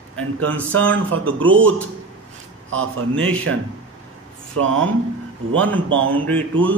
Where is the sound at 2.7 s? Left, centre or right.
Right.